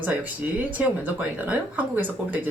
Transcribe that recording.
역시 채용 면접관이잖아요. 한국에서 뽑을 때 이제.